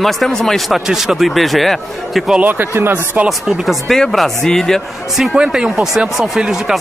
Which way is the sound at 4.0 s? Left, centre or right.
Centre.